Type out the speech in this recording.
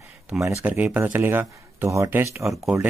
तो माइनस करके ही पता चलेगा। तो हॉटेस्ट और कोल्डेस्ट।